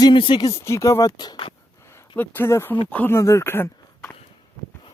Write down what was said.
28 GB'lık telefonu kullanırken.